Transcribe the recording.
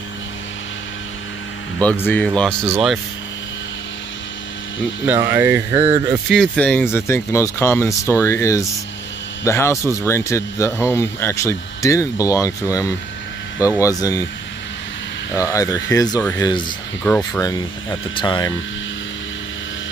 Bugsy lost his life. Now, I heard a few things. I think the most common story is the house was rented. The home actually didn't belong to him, but was in either his or his girlfriend at the time.